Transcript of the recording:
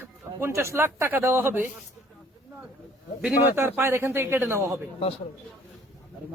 50 লাখ টাকা দেওয়া হবে, বিনিময়ে তার পায়ের এখান থেকে কেটে নেওয়া হবে।